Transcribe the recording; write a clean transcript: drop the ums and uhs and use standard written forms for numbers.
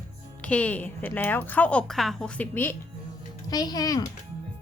โอเค เสร็จแล้วเข้าอบค่ะ 60 วิ ให้แห้ง